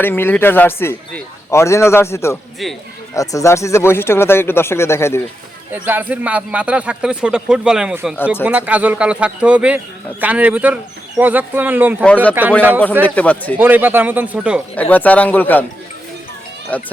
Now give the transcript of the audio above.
মিল্কভিটার jersey, জি। Original jersey তো? জি। আচ্ছা, জার্সির যে বৈশিষ্ট্যগুলো থাকে একটু দর্শকদের দেখাই দিবে। এই জার্সির মাত্রা থাকতে হবে ছোট ফুটবলের মতন, চোখ গোনা কাজল কালো থাকতে হবে, কানের ভিতর পর্যাপ্ত পরিমাণ লোম থাকতে হবে, পর্যাপ্ত পরিমাণ পশম দেখতে পাচ্ছি। বড়ই পাতার মতন ছোট, একবার চার আঙ্গুল কান। আচ্ছা।